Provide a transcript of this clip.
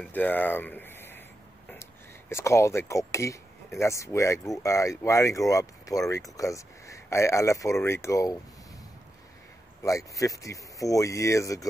And it's called the coquí, and that's where I grew. Well, I didn't grow up in Puerto Rico because I left Puerto Rico like 54 years ago.